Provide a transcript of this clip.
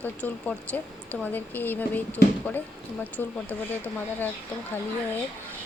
তো চুল পড়ছে, তোমাদের কি এইভাবেই চুল পড়ে? বা চুল পড়তে পড়তে তো মাথাটা একদম খালি হয়ে।